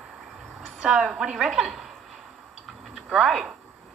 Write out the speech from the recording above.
So, what do you reckon? It's great.